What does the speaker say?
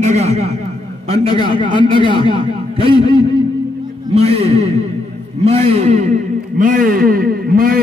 Daga, an ɗaga, an ɗaga, kai maye, maye, maye, maye.